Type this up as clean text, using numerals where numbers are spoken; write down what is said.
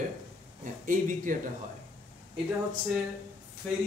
এই বিক্রিয়াটা হয়। এটা হচ্ছে।